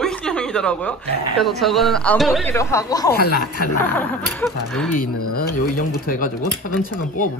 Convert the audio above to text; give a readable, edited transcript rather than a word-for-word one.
인형이더라고요. 그래서 저거는 안 뽑기로 하고. 탈락 탈락. 자, 여기 있는 요 인형부터 해가지고 차근차근 뽑아봅시다.